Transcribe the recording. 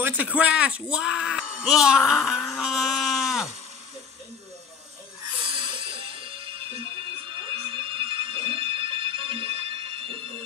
It's a crash! Wow! Ah!